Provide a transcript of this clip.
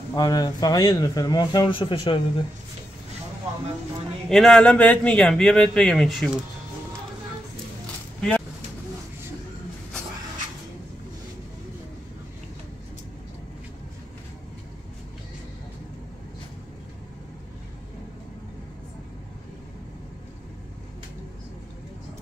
آره فقط یه دونه فلش محکم روشو فشار بده. اینو الان بهت می‌گم، بیا بهت بگم این چی بود. بیا.